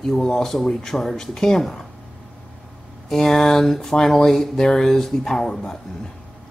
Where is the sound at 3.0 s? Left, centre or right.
Centre.